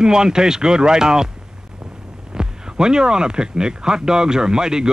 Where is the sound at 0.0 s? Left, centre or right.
Right.